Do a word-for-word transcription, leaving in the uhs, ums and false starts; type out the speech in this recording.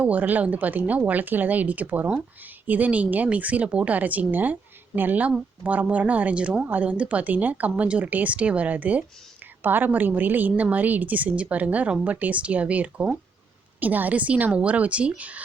உரலில் வந்து பார்த்திங்கன்னா உலக்கையில் தான் இடிக்க போகிறோம். இதை நீங்கள் மிக்சியில் போட்டு அரைச்சிங்கன்னா நல்லா மொர மொரன்னு அரைஞ்சிரும். அது வந்து பார்த்திங்கன்னா கம்மஞ்சோறு டேஸ்ட்டே வராது. பாரம்பரிய முறையில் இந்த மாதிரி இடித்து செஞ்சு பாருங்கள், ரொம்ப டேஸ்டியாகவே இருக்கும். இதை அரிசி நம்ம ஊற வச்சு.